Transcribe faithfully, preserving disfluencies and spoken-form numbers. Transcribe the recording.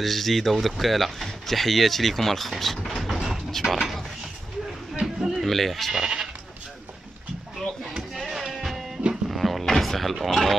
الجديدة ودكاله. تحياتي لكم الخوت، تبارك مليح تبارك والله يسهل الأمور.